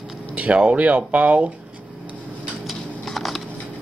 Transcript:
调料包。